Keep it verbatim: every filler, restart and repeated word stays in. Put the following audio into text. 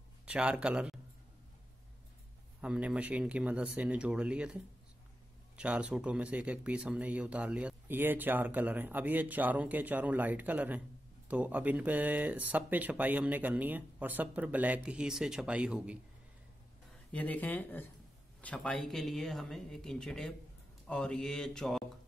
चार कलर हमने मशीन की मदद से इन्हें जोड़ लिए थे। चार सूटों में से एक एक पीस हमने ये उतार लिया। ये चार कलर हैं। अब ये चारों के चारों लाइट कलर हैं, तो अब इन पे सब पे छपाई हमने करनी है और सब पर ब्लैक ही से छपाई होगी। ये देखें, छपाई के लिए हमें एक इंची टेप और ये चौक।